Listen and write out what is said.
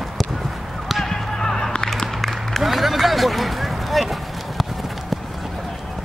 Gramy, gramy, gramy!